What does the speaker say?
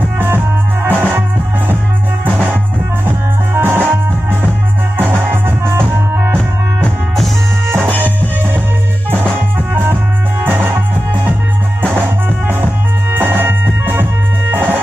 (no speech)